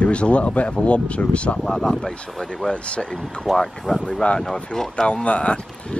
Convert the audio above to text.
It was a little bit of a lump, so it was sat like that basically, and it weren't sitting quite correctly. Right now, if you look down there,